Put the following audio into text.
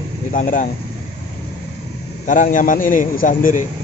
Di Tangerang. Sekarang nyaman ini usaha sendiri.